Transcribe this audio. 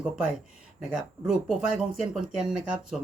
เข้าไปนะครับ รูปโปรไฟล์ของเซียนขอนแก่นนะครับสวม